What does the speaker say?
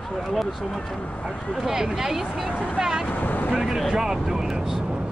I love it so much. I'm actually Okay, now you scoot to the back. Gonna get a job doing this.